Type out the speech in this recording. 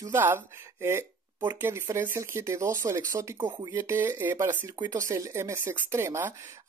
Ciudad, porque a diferencia del GT2 o el exótico juguete para circuitos el MSXtrema,